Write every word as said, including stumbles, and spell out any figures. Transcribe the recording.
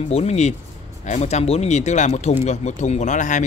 bốn mươi nghìn. Đấy, một trăm bốn mươi nghìn tức là một thùng rồi, một thùng của nó là hai mươi.